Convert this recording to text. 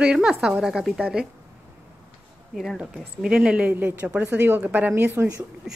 Ir más ahora a Capital, ¿eh? Miren lo que es, miren el helecho. Por eso digo que para mí es un